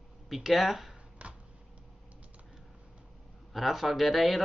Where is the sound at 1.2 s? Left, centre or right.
Right.